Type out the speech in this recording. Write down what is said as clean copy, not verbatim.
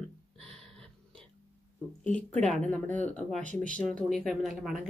ലിക്വിഡാണ്. നമ്മുടെ വാഷിംഗ് മെഷീനുള്ള തുണിയൊക്കെ കഴിയുമ്പോൾ നല്ല മണം.